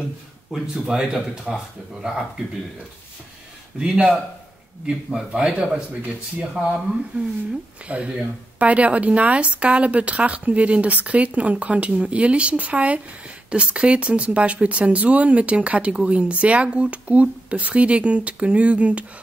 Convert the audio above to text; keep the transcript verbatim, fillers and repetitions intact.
Und so weiter betrachtet oder abgebildet. Lina, gib mal weiter, was wir jetzt hier haben. Mhm. Bei der Bei der Ordinalskala betrachten wir den diskreten und kontinuierlichen Fall. Diskret sind zum Beispiel Zensuren mit den Kategorien sehr gut, gut, befriedigend, genügend.